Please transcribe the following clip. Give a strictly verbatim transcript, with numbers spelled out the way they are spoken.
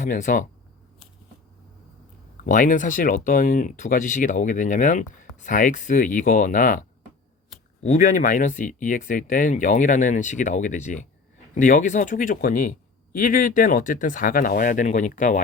하면서 y는 사실 어떤 두 가지 식이 나오게 되냐면 사엑스이거나 우변이 마이너스 이엑스일 땐 영이라는 식이 나오게 되지. 근데 여기서 초기 조건이 일일 땐 어쨌든 사가 나와야 되는 거니까.